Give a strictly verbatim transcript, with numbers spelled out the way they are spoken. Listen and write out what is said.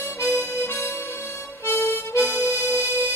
(no speech)